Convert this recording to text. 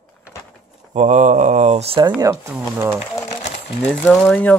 Wow, sen yaptın bunu. Evet. Ne zaman yaptın?